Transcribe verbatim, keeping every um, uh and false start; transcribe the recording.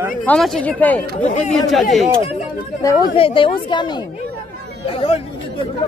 How much did you pay? They all pay, they all scamming.